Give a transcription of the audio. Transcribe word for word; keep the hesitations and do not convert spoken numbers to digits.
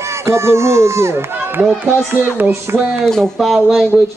Couple of rules here. No cussing, no swearing, no foul language.